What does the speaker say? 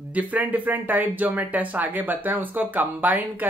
Different different type जो मैं test आगे बताऊं उसको कंबाइन।